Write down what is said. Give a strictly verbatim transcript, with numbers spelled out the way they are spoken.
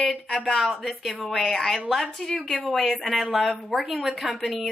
About this giveaway. I love to do giveaways and I love working with companies.